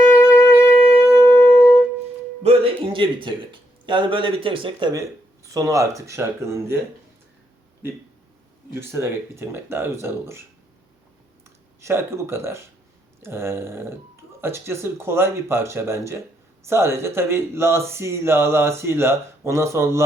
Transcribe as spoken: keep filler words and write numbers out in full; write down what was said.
Böyle ince bitirdik. Yani böyle bitirirsek tabi sonu artık şarkının diye bir yükselerek bitirmek daha güzel olur. Şarkı bu kadar. Ee, açıkçası kolay bir parça bence. Sadece tabi la si la la si la, ondan sonra la.